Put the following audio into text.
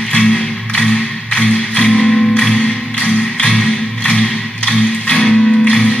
(no speech)